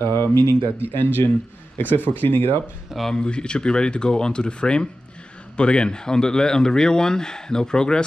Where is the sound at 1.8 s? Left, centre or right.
Right.